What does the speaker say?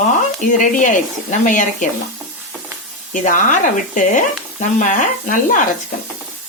இது ரெடி ஆயிடுச்சு. நம்ம இறக்கிடலாம். இதை ஆற விட்டு நம்ம நல்லா அரைச்சிக்கணும்.